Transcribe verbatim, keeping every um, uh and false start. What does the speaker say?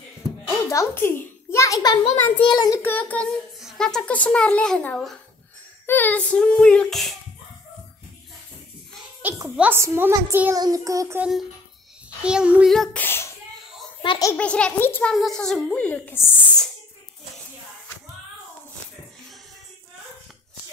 Oh, dank u. Ja, ik ben momenteel in de keuken. Laat dat kussen maar liggen nou. Dat is moeilijk. Ik was momenteel in de keuken. Heel moeilijk. Maar ik begrijp niet waarom dat zo moeilijk is.